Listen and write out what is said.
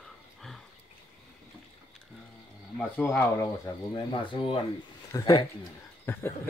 ມາສູ່ເຮົາແລ້ວວ່າຊັ້ນ ບໍ່ແມ່ນມາສູ່ອັນແຂກ.